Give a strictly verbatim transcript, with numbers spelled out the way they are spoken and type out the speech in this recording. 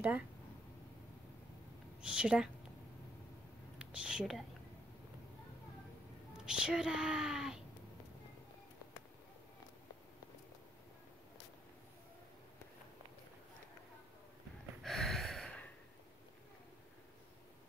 I? Should I? Should I? Should I?